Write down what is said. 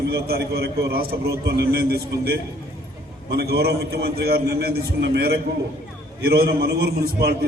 8వ తారీఖు వరకు రాష్ట్ర ప్రభుత్వం నిర్ణయం తీసుకుంది. మన గౌరవ ముఖ్యమంత్రి గారు నిర్ణయం తీసుకున్న మేరకు ఈ రోజున మణుగూరు మున్సిపాలిటీ.